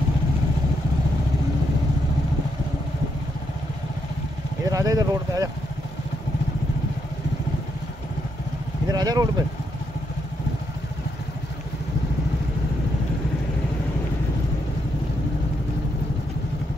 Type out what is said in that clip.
इधर आजा, इधर रोड पे आजा, इधर आजा रोड पे।